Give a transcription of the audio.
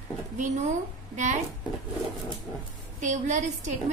We know that tabular statement.